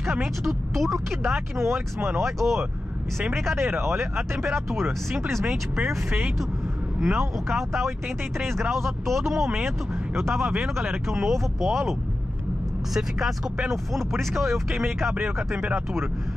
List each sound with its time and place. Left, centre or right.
0.4 s speech: centre
1.6 s speech: right
2.2 s speech: centre
3.5 s speech: right
4.6 s speech: centre
7.0 s speech: centre
10.1 s speech: right
11.1 s speech: centre